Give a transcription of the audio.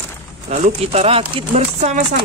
Lalu kita rakit bersama-sama.